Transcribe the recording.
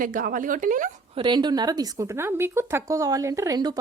కావాలి కాబట్టి నేను 2.5 తీసుకుంటున్నా. మీకు తక్కువ కావాలి అంటే 2.